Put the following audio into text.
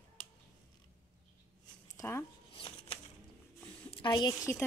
Tá? Aí aqui